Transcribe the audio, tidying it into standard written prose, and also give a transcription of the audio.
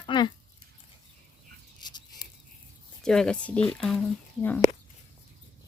นะ จอยกับสิดีเอาพี่น้อง